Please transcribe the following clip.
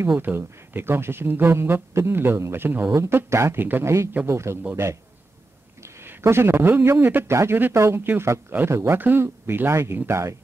Vô thượng, thì con sẽ xin gom góp tính lường và xin hồi hướng tất cả thiện căn ấy cho vô thượng Bồ Đề. Con xin hồi hướng giống như tất cả chư Thế Tôn, chư Phật ở thời quá khứ, vị lai, hiện tại.